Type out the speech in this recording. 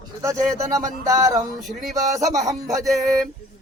శ్రుతచేతన మందారం శ్రీనివాసమహం భజే.